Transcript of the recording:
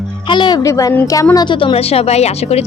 Hello everyone, কেমন আছো তোমরা সবাই? আশা করি।